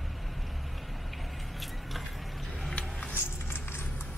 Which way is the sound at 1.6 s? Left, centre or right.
Centre.